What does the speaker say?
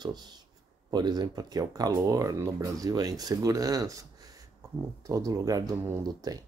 Por exemplo, aqui é o calor, no Brasil é a insegurança, como todo lugar do mundo tem.